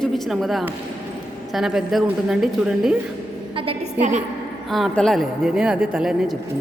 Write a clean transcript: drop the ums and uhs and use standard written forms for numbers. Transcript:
చూపించినాం కదా, చాలా పెద్దగా ఉంటుందండి. చూడండి. ఇది తలాలే, అదే నేను అదే తలనే చెప్తున్నాను.